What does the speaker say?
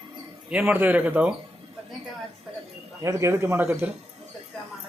ಏನು ಮಾಡ್ತಾಯಿದ್ರಿ ಅಕ್ಕ ತಾವು? ಬದನೆಕಾಯಿ. ಎದಕ್ಕೆ ಮಾಡಕತ್ತೀರಿ? ಊಟಕ್ಕೆ.